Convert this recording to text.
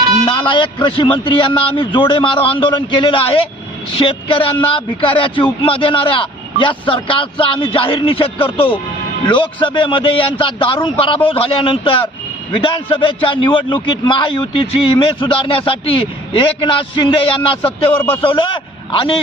नालायक कृषी मंत्री यांना आम्ही जोडे मारो आंदोलन केलेलं आहे. शेतकऱ्यांना भिकाऱ्याची उपमा देणाऱ्या या सरकारचा आम्ही जाहीर निषेध करतो. लोकसभेमध्ये यांचा दारुण पराभव झाल्यानंतर विधानसभेच्या निवडणुकीत महायुतीची इमेज सुधारण्यासाठी एकनाथ शिंदे यांना सत्तेवर बसवलं आणि.